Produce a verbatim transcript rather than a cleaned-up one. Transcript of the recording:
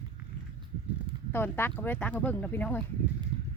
ตอนตักก็ไม่ได้ตักก็เบิ่งนะพี่น้องเอ้ย.